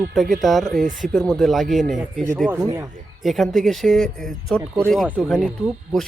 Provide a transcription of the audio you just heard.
টোপটাকে তার ছিপের মধ্যে লাগিয়ে নেয়। এই যে দেখুন, এখান থেকে সে চট করে একটুখানি টোপ বসিয়ে।